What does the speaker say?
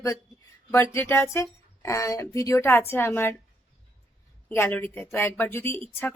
বার্থডেটা আছে, ভিডিওটা আছে আমার গ্যালারিতে, তো একবার যদি ইচ্ছা।